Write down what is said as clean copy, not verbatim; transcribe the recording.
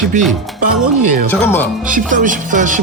12 빵원이에요. 잠깐만. 13, 14,